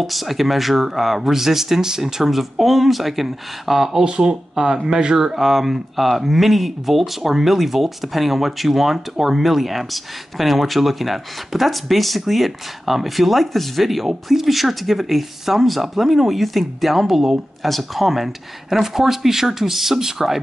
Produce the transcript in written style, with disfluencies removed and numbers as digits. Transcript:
I can measure resistance in terms of ohms. I can also measure millivolts or millivolts, depending on what you want, or milliamps, depending on what you're looking at. But that's basically it. If you like this video, please be sure to give it a thumbs up. Let me know what you think down below as a comment. And of course, be sure to subscribe.